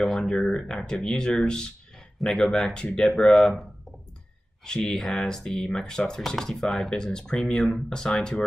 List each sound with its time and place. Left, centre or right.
0.0 s speech: centre
2.5 s speech: centre
4.6 s speech: centre
4.9 s speech: centre